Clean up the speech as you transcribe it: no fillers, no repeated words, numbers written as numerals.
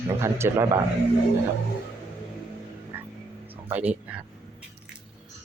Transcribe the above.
1,700 บาทนะครับ สองใบนี้นะครับ